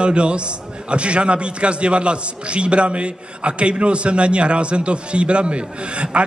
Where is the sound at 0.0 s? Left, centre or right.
Right.